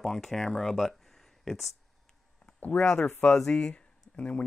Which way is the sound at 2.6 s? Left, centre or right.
Left.